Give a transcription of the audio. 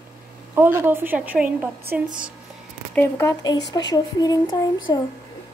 All the goldfish are trained, but since they've got a special feeding time, so.